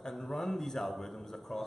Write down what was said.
And run these algorithms across.